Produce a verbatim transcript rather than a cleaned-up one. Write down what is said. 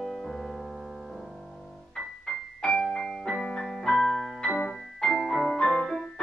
(no speech)